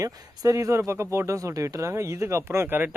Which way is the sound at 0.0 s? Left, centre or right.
Right.